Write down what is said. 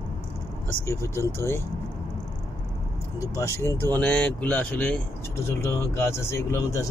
আজকে এ পর্যন্তই। কিন্তু পাশে কিন্তু অনেকগুলো আসলে ছোট ছোট গাছ আছে, এগুলোর মধ্যে।